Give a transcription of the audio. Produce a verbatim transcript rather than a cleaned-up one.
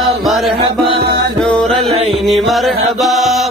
മർഹബാ നൂറൽ ഐനി മർഹബാ.